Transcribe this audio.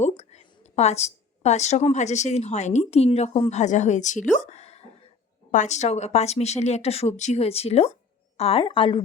পাঁচ রকম ভাজা সেদিন হয়নি, 3 রকম ভাজা হয়েছিল। পাঁচ মেশালি একটা সবজি হয়েছিল আর আলুর।